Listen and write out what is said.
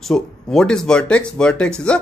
So what is Vertex? Vertex is a